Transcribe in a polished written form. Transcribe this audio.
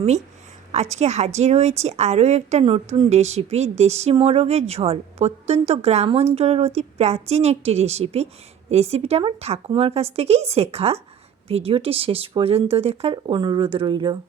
আমি আজকে হাজির হয়েছি আরও একটা নতুন রেসিপি, দেশি মোরগের ঝোল। প্রত্যন্ত গ্রাম অঞ্চলের অতি প্রাচীন একটি রেসিপি। রেসিপিটা আমার ঠাকুমার কাছ থেকেই শেখা। ভিডিওটি শেষ পর্যন্ত দেখার অনুরোধ রইল।